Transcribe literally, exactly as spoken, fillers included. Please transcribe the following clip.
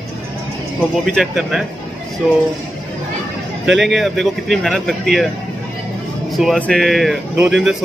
तो वो भी चेक करना है। सो, चलेंगे। अब देखो कितनी मेहनत लगती है, सुबह से दो दिन से।